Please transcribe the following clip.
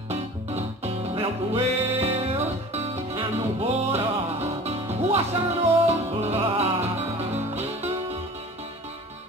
Let the waves and the water wash on over.